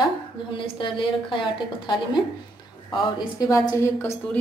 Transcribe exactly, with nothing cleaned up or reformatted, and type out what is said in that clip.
जो हमने इस तरह ले रखा है आटे को थाली में। और इसके बाद चाहिए कस्तूरी।